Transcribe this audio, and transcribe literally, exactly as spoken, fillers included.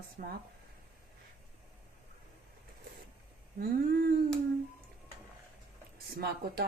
Смак. М-м-м. Смакота.